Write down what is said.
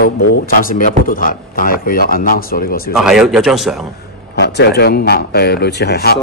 冇，暫時未有 prototype，但係佢有 announce 咗呢個消息。啊，係有張相。啊，即係張硬類似係黑。